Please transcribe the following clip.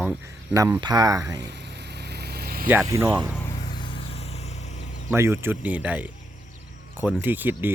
นำพาให้ญาติพี่น้อง มาอยู่จุดนี้ได้ คนที่คิดดี